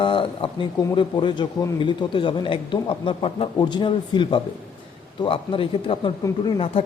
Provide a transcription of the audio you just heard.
আপনি কোমরে পরে যখন মিলিত হতে যাবেন, একদম আপনার partner original feel পাবে। তো আপনার এক্ষেত্রে আপনার টুনটুনি না থাক।